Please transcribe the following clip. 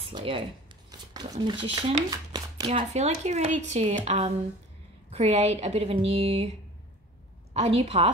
Leo. Got the Magician. Yeah, I feel like you're ready to create a bit of a new path.